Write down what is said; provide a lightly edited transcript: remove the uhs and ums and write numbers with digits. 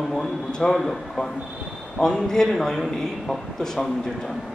মন বুঝাও লক্ষণ, অন্ধের নয়ন এই ভক্ত সংযোজন।